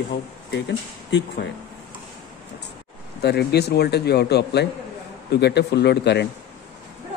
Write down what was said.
We have taken thick wire. The reduced voltage we have to apply to get a full load current.